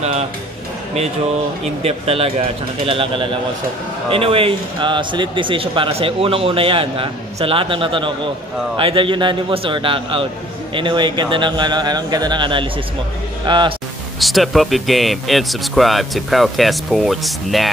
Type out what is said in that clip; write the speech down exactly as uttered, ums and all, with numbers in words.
Na medyo in-depth talaga, tsaka kilala kilala mo. So, anyway, uh, split decision para sa'yo. Unang-una yan, ha? Sa lahat ng natanong ko. Oo. Either unanimous or knockout. Anyway, ganda ng, ano, anong ganda ng analysis mo. Ah, Step up your game and subscribe to Powcast Sports now.